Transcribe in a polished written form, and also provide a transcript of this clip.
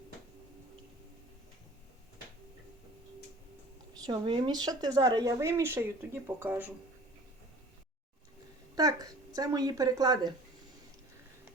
Все вимішати. Зараз я вимішаю, тоді покажу. Так, це мої переклади.